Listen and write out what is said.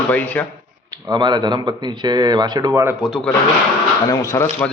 ભાઈ છે, અમારા ધર્મપત્ની છે, વાસેડું વાળા પોતું કરે છે અને હું સરસ મજા.